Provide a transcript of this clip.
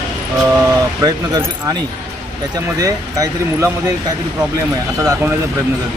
प्रयत्न करतील आणि त्याच्यामध्ये काहीतरी मुलामध्ये काहीतरी प्रॉब्लेम आहे असं दाखवण्याचा प्रयत्न करतील.